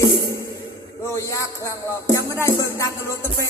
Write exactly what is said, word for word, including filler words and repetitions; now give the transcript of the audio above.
โรยากคลังหรอก ยังไม่ได้เบิกตังค์กับหลวงตะเป